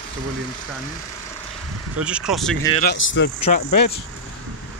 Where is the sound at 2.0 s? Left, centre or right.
Centre.